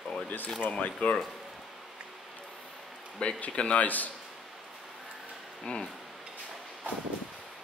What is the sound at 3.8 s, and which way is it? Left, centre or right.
Speech, left.